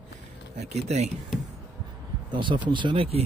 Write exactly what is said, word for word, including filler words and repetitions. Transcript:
Aqui tem. Então só funciona aqui.